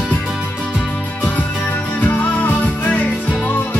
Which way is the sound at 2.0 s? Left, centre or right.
Left.